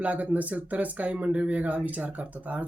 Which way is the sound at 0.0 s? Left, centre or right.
Right.